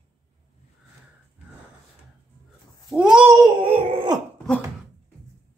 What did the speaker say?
Whoa!